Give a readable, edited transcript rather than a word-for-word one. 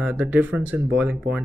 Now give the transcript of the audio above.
The difference in boiling point